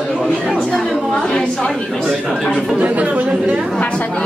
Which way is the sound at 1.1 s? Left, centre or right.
Left.